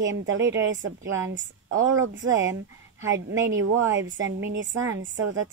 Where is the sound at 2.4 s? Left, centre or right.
Centre.